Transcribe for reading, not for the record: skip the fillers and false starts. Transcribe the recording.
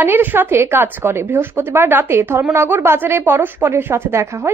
সাথে কাজ করে। বৃহস্পতিবার রাতে ধর্মনগর বাজারে পরস্পরের সাথে দেখা হয়।